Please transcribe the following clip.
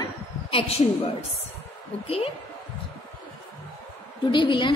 Action words. Okay. Today we learn.